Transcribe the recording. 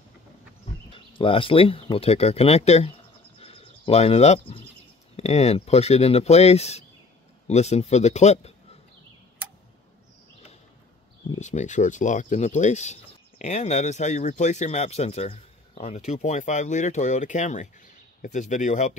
Lastly, we'll take our connector, line it up, and push it into place. Listen for the clip. Just make sure it's locked into place. And that is how you replace your map sensor on the 2.5 liter Toyota Camry. If this video helped